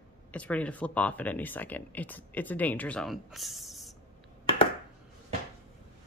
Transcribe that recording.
It's ready to flip off at any second. It's a danger zone.